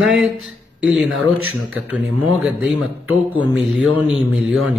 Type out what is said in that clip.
Знаят или нарочно, като не могат да имат толкова милиони и милиони.